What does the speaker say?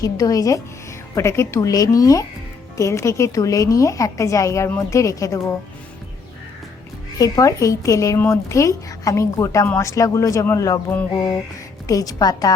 সিদ্ধ হয়ে যায়, ওটাকে তুলে নিয়ে, তেল থেকে তুলে নিয়ে একটা জায়গার মধ্যে রেখে দেবো। এরপর এই তেলের মধ্যেই আমি গোটা মশলাগুলো যেমন লবঙ্গ, তেজপাতা।